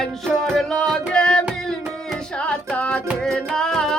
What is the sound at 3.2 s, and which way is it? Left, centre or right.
Music, centre.